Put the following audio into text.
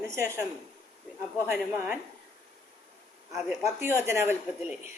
അതിനുശേഷം അപ്പോൾ ഹനുമാൻ അത് 10 യോജന വലുപ്പത്തിൽ.